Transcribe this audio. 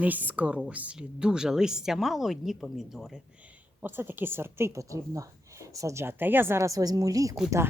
Низькорослі, дуже листя мало, одні помідори. Оце такі сорти потрібно саджати. А я зараз візьму лійку, да.